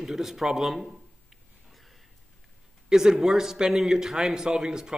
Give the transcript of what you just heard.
To this problem? Is it worth spending your time solving this problem?